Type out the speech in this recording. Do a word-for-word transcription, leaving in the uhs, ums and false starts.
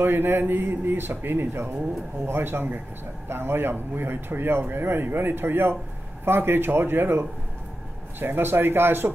所以咧，呢呢十幾年就好好開心嘅其實，但係我又唔會去退休嘅，因為如果你退休翻屋企坐住喺度，成個世界縮。